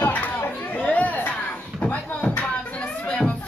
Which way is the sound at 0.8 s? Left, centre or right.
Left.